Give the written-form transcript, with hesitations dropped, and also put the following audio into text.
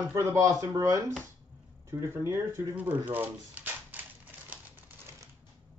For the Boston Bruins. Two different years, two different Bergerons.